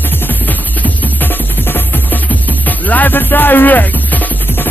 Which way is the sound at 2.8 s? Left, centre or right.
Left.